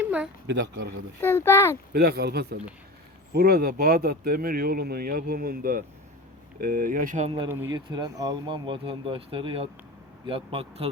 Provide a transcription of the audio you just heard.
Mi? Bir dakika arkadaş. Ben. Bir dakika Alparslan. Burada Bağdat Demiryolu'nun yapımında yaşamlarını yitiren Alman vatandaşları yatmakta.